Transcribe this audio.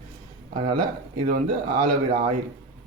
அதனால் இது வந்து aloe vera oil.